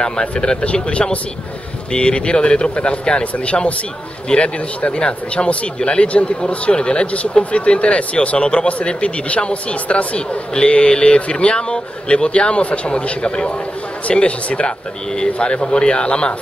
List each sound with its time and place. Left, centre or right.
0.0 s speech: left